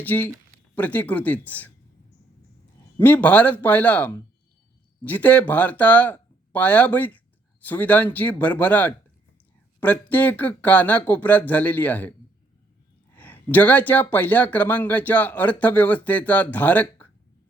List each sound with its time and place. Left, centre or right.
0.0 s speech: centre
3.0 s speech: centre
13.1 s speech: centre